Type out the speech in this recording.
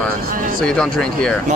So you don't drink here?